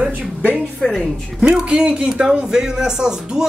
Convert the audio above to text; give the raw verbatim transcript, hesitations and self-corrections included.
Bem diferente. Milk Inc então veio nessas duas